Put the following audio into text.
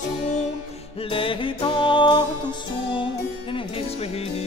Sum, laetatus sum in his.